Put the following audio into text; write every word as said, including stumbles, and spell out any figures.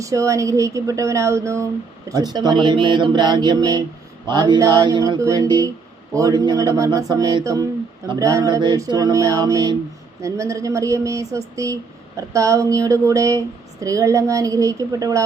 ഈശോ അനുഗ്രഹിക്കപ്പെട്ടവനാവുന്നു. പരിശുദ്ധ മറിയമേ തമ്പുരാന്റെ അമ്മേ, പാപികളായ ഞങ്ങൾക്ക് വേണ്ടി ഇപ്പോഴും ഞങ്ങളുടെ മരണസമയത്തും തമ്പുരാനോട് അപേക്ഷിച്ചുകൊള്ളണമേ. ആമേൻ. നന്മ നിറഞ്ഞ മറിയമേ സ്വസ്തി, കർത്താവ് അങ്ങയുടെ കൂടെ, സ്ത്രീകളിൽ അങ്ങ് അനുഗ്രഹിക്കപ്പെട്ടവളാ.